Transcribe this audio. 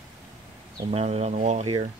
We'll mount it on the wall here.